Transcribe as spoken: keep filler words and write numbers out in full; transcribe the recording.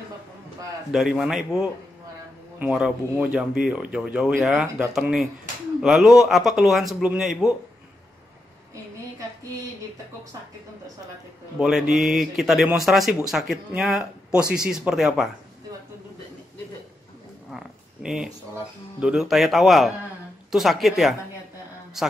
Dari mana Ibu? Muara Bungo, Jambi. Oh, jauh-jauh ya, datang nih. Lalu apa keluhan sebelumnya Ibu? Ini kaki ditekuk sakit untuk sholat itu. Boleh di kita demonstrasi Bu, sakitnya posisi seperti apa? Itu waktu duduk nih, duduk. Nah, ini duduk tahiyat awal. Nah, Itu sakit ya? Tahiyat, ah.